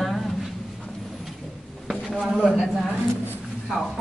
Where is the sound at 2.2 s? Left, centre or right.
Centre.